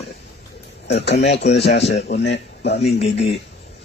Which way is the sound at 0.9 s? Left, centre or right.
Left.